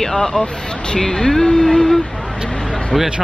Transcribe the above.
We are off to... We're going to try